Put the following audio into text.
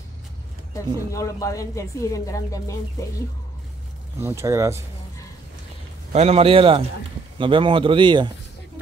El Señor los va a bendecir en grandemente, hijo. Muchas gracias. Bueno, Mariela, nos vemos otro día.